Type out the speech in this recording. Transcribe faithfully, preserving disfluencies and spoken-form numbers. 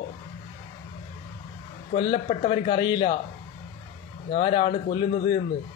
കൊല്ലപ്പെട്ടവനക്കറിയില്ല ആരാണ് കൊല്ലുന്നത് എന്ന്.